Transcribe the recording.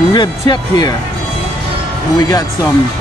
Rib tip here. And we got some